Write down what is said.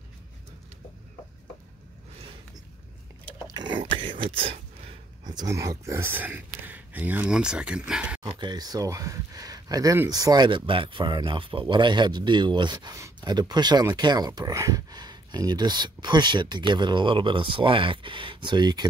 Okay, let's unhook this. Hang on one second. Okay, so I didn't slide it back far enough, but what I had to do was I had to push on the caliper, and you just push it to give it a little bit of slack so you can.